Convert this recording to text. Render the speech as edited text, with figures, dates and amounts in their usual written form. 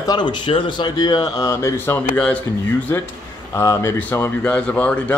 I thought I would share this idea. Maybe some of you guys can use it. Maybe some of you guys have already done.